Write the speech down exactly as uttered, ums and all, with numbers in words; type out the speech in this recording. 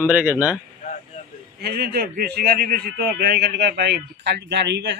ব্রেকের না? এই জন্য তো বেশি গাড়ি বেশি তো গাড়ি খালি কয় ভাই, খালি গাড়ি বেশি।